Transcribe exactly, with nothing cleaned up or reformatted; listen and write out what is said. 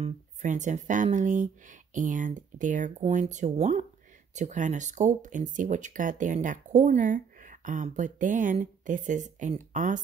Friends and family, and they're going to want to kind of scope and see what you got there in that corner. Um, but then this is an awesome